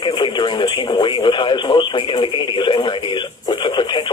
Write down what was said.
During this heat wave with highs mostly in the 80s and 90s, with the potential.